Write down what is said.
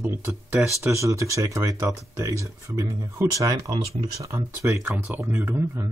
Te testen, zodat ik zeker weet dat deze verbindingen goed zijn. Anders moet ik ze aan twee kanten opnieuw doen. En